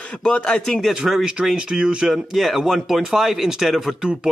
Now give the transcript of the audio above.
But I think that's very strange to use a 1.5 instead of a 2.